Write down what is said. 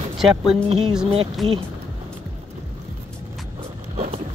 Japanese Mackie.